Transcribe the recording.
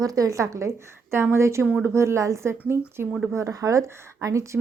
तेल टाकले, त्यामध्ये चिमूटभर लाल चटणी, चिमूटभर हळद आणि.